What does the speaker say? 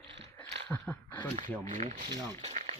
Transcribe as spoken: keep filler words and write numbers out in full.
ต้นเขียวหมูพี่น้อง